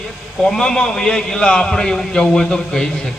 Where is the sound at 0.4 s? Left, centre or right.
Centre.